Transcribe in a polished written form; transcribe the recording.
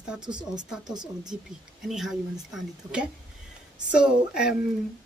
Status or status or DP, anyhow you understand it, okay? So.